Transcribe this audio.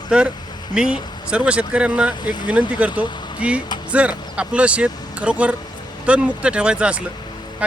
तर मी सर्व शेतकऱ्यांना एक विनंती करतो की जर आपलं शेत खरोखर तणमुक्त ठेवायचं असलं.